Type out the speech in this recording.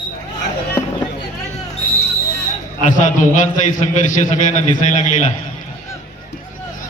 असा दोघांचाही संघर्ष सगळ्यांना दिसायला लागलेला आहे.